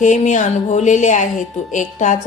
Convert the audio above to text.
हे मी अनुभवलेले आहे. तू एकटाच.